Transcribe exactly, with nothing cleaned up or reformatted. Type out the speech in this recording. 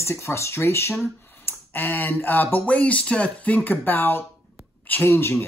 Frustration, and uh, but ways to think about changing it.